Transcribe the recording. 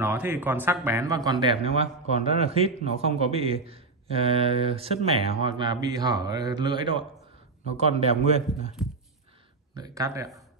Nó thì còn sắc bén và còn đẹp đúng không? Còn rất là khít, nó không có bị sứt mẻ hoặc là bị hở lưỡi đâu ạ. Nó còn đẹp nguyên. Lưỡi cắt đấy ạ.